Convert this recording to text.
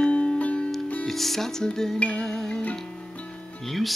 It's Saturday night. You.